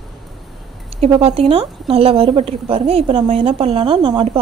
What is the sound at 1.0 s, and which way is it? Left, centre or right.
Speech, right.